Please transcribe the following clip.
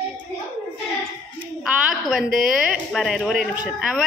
ஆக்கு வந்து வர ஒரே நிமிஷம்.